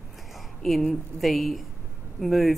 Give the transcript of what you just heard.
In the move.